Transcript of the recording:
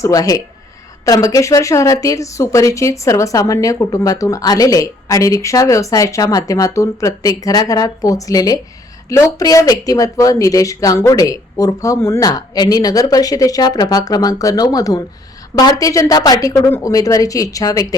सुरू आहे. त्र्यंबकेश्वर शहरातील सुपरिचित सर्वसामान्य कुटुंबातून आलेले आणि रिक्षा व्यवसायाच्या माध्यमातून प्रत्येक घराघरात पोहोचलेले लोकप्रिय व्यक्तिमत्व निलेश गांगोडे उर्फ मुन्ना यांनी नगर परिषदेच्या प्रभाग क्रमांक 9 मधून भारतीय जनता पार्टीकडून उमेदवारीची इच्छा व्यक्त.